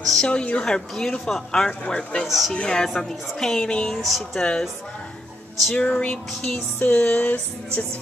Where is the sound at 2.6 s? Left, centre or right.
Centre.